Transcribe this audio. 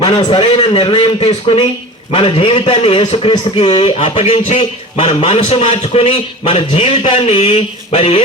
మనం సరైన నిర్ణయం తీసుకుని మన జీవితాన్ని యేసుక్రీస్తుకి అప్పగించి మన మనసు మార్చుకుని మన జీవితాన్ని మరి.